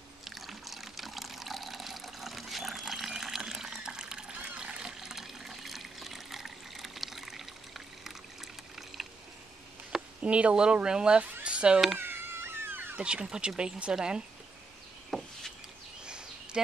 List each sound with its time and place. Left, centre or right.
0.2 s water: centre
10.2 s speech: centre
11.4 s cat: centre
12.0 s cat: right
12.9 s speech: centre
15.0 s knock: centre
16.1 s a sound: centre